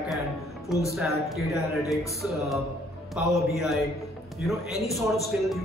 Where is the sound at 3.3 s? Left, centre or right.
Centre.